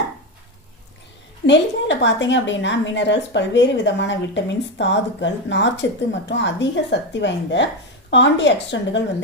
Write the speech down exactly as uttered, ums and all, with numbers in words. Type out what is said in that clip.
நெல்லிக்காயில் பார்த்தீங்க அப்படின்னா மினரல்ஸ், பல்வேறு விதமான விட்டமின்ஸ், தாதுக்கள், நார்ச்சத்து மற்றும் அதிக சக்தி வாய்ந்த ஆன்டி ஆக்சிடென்ட்கள் வந்து.